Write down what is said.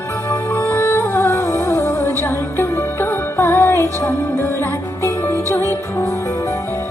জল টুকটুক পায় ছন্দ রাতের জুঁই ফুল।